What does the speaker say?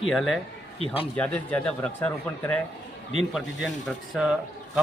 ही हल है कि हम ज़्यादा से ज़्यादा वृक्षारोपण करें। दिन प्रतिदिन वृक्ष।